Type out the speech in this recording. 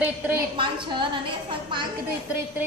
រីតរីត បៅច្រើនអានេះសូវបៅ រីតរីត។